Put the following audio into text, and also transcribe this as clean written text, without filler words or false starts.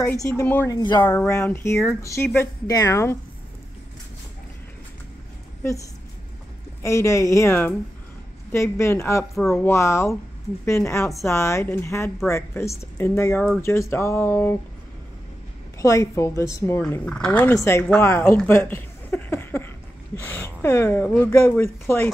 Crazy the mornings are around here. Shebah down. It's 8 a.m. They've been up for a while, been outside and had breakfast, and they are just all playful this morning. I want to say wild, but we'll go with playful.